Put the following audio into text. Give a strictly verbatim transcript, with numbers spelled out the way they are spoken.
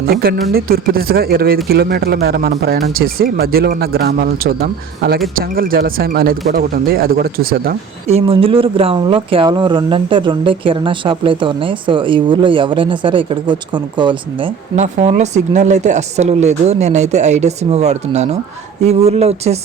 ఇక్కడ నుండి తూర్పు దిశగా ఇరవై ఐదు కిలోమీటర్ల మేర మనం ప్రయాణం చేసి మధ్యలో ఉన్న గ్రామాలను చూద్దాం. అలాగే చంగల్ జలాశయం అనేది కూడా ఒకటి ఉంది, అది కూడా చూసేద్దాం. ఈ ముంజులూరు గ్రామంలో కేవలం రెండంటే రెండే కిరాణా షాపులు అయితే ఉన్నాయి. సో ఈ ఊర్లో ఎవరైనా సరే ఇక్కడికి వచ్చి కొనుక్కోవాల్సిందే. నా ఫోన్లో సిగ్నల్ అయితే అస్సలు లేదు. నేనైతే ఐడియా సిమ్ వాడుతున్నాను. ఈ ఊర్లో వచ్చేసి.